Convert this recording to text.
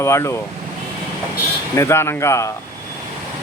వాళ్ళు నిదానంగా.